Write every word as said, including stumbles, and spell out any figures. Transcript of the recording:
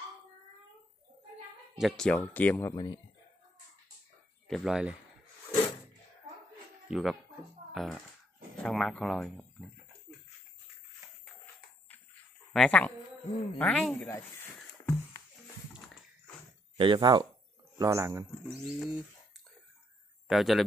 ยักษ์เขียวเกมครับวันนี้ เรียบร้อยเลย อยู่กับ เอ่อ ช่างมาร์คของเราเองครับ ไหนช่าง ไม่ เดี๋ยวจะเฝ้า รอหลังกัน เราจะ